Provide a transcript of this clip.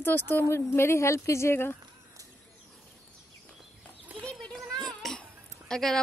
दोस्तों मेरी हेल्प कीजिएगा। अगर।